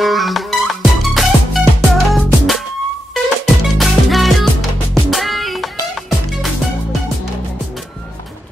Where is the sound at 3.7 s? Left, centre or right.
Centre.